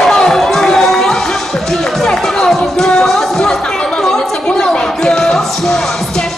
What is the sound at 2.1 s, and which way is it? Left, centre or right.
Music, centre.